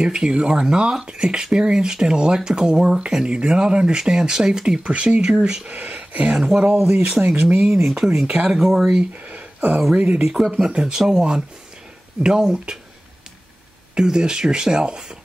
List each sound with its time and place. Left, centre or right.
0.0 s speech: right
4.8 s speech: right
5.2 s speech: centre
5.8 s speech: right
6.3 s speech: centre
6.8 s speech: right
7.1 s speech: centre
9.1 s a sound: right
9.9 s speech: right
10.2 s speech: centre
10.5 s speech: centre
13.9 s speech: centre